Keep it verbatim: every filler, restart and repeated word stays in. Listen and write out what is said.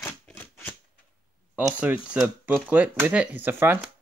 Also, it's a booklet with it. Here's the front.